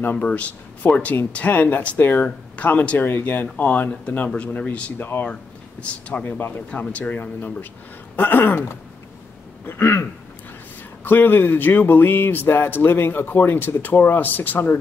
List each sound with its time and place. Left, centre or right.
0.0 s speech: left
4.9 s speech: left
5.2 s speech: left
6.2 s speech: left
11.1 s speech: left